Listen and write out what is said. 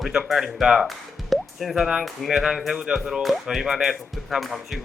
오리젓갈입니다. 신선한 국내산 새우젓으로 저희만의 독특한 방식으로.